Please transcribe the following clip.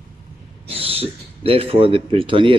Therefore, the peritoneal